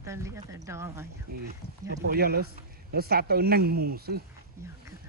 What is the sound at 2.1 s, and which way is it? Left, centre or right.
Speech, right.